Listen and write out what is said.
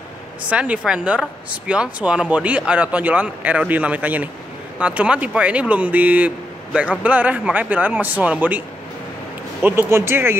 Sen di fender, spion, suara body, ada tonjolan aerodinamikanya nih. Nah, cuma tipe ini belum di blackout pilar ya, makanya pilar masih suara body. Untuk kunci kayak